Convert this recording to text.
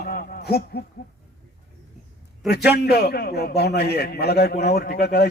खूप प्रचंड भावना ही आहेत. मला काय कोणावर टीका करायची.